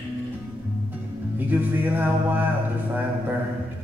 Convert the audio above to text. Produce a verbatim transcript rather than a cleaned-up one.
He could feel how wild her fire burned.